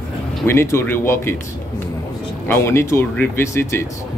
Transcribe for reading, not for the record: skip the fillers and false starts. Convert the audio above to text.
We need to rework it, and we need to revisit it.